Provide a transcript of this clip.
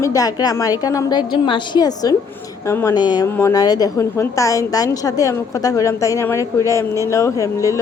আমি ডাকরাম। আর এখানে আমরা একজন মাসি আছইন, মানে মনারে দেখুন হুন, তাইন সাথে আমি কথা কইরাম, তাইন আমারে কইরা এমনি লও, হেমনি।